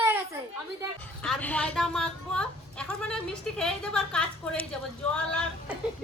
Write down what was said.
হয়ে গেছে। আমি দেখ আর ময়দা মাখবো এখন, মানে মিষ্টি খেয়েই যাবো আর কাজ করেই যাবো, জল আর।